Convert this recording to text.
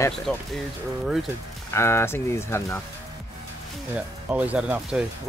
Stop is rooted. I think he's had enough. Yeah, Ollie's had enough too.